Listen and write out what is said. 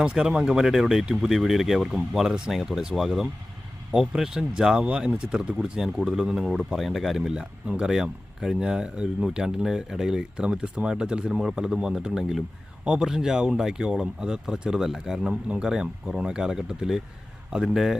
നമസ്കാരം. അങ്കമാലി ഡയറിയുടെ ഏറ്റവും പുതിയ വീഡിയോയിലേക്ക് ഏവർക്കും വളരെ സ്നേഹത്തോടെ സ്വാഗതം. ഓപ്പറേഷൻ ജാവ എന്ന ചിത്രത്തെക്കുറിച്ച് ഞാൻ കൂടുതലൊന്നും നിങ്ങളോട് പറയേണ്ട കാര്യമില്ല. നമുക്കറിയാം, കഴിഞ്ഞ ഒരു നൂറ്റാണ്ടിന്റെ ഇടയിൽ ഇത്തരം വ്യത്യസ്തമായിട്ടുള്ള ചില സിനിമകൾ പലതും വന്നിട്ടുണ്ടെങ്കിലും ഓപ്പറേഷൻ ജാവ ഉണ്ടാക്കിയോളം അത് അത്ര ചെറുതല്ല. കാരണം നമുക്കറിയാം, കൊറോണ കാലഘട്ടത്തിൽ അതിന്റെ